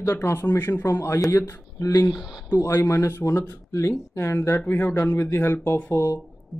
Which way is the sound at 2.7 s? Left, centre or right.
Left.